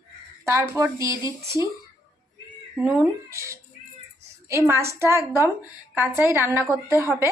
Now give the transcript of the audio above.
তারপর দিয়ে দিচ্ছি নুন। এই মাছটা একদম কাঁচাই রান্না করতে হবে।